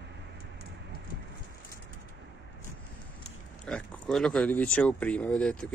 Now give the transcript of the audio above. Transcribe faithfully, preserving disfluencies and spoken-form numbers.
Ecco, quello che vi dicevo prima, vedete.